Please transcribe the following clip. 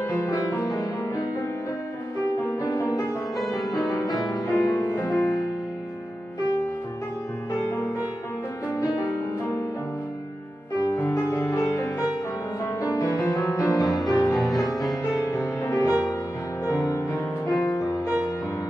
(no speech)